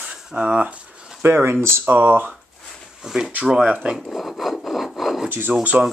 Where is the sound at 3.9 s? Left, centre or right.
Centre.